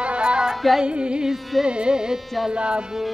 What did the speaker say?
कैसे चलाबो।